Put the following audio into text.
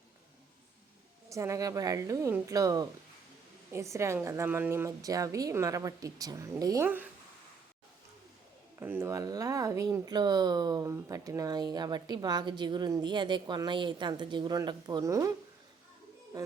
శనగబ్యాళ్ళు ఇంట్లో విసిరాం కదా మొన్న ఈ మధ్య, అవి మరబట్టించామండి. అందువల్ల అవి ఇంట్లో పట్టినవి కాబట్టి బాగా జిగురుంది. అదే కొన్నవి అయితే అంత జిగురు ఉండకపోను.